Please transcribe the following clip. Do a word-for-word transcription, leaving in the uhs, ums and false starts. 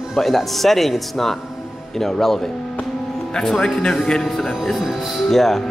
But in that setting, it's not, you know, relevant. That's why I could never get into that business. Yeah.